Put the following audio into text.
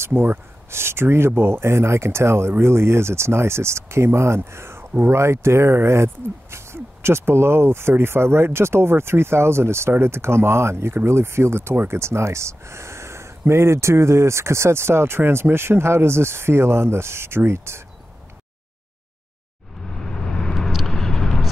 More streetable, and I can tell it really is. It's nice. It came on right there at just below 35, right just over 3,000. It started to come on. You could really feel the torque. It's nice. Made it to this cassette style transmission. How does this feel on the street?